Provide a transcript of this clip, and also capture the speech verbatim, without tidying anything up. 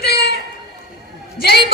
যেই।